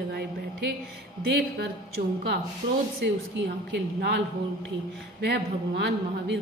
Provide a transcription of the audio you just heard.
लगाए बैठे देखकर चौंका। क्रोध से उसकी आंखें लाल हो उठी। वह भगवान महावीर।